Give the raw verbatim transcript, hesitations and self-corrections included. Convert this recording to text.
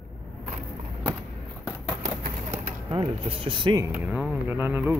I just, just seeing, you know, I got nothing to lose.